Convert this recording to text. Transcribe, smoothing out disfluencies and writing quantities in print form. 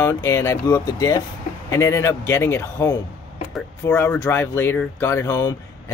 And I blew up the diff and ended up getting it home. 4-hour drive later, got it home.